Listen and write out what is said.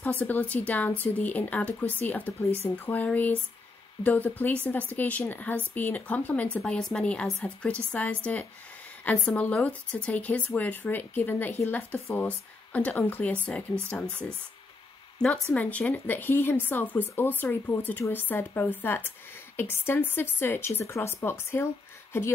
Possibility down to the inadequacy of the police inquiries, though the police investigation has been complimented by as many as have criticised it, and some are loath to take his word for it given that he left the force under unclear circumstances. Not to mention that he himself was also reported to have said both that extensive searches across Box Hill had